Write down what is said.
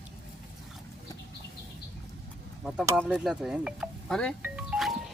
మొత్తం పాంప్లెట్లు అవుతాయి ఏంది? అరే.